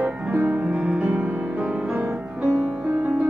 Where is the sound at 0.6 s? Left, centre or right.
Centre.